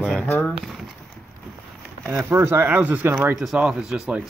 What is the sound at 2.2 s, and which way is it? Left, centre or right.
Speech, right.